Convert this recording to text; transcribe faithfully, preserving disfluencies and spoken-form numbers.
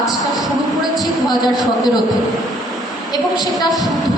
কাজটা শুরু করেছি দু হাজার সতেরো থেকে এবং সেটা শুধু।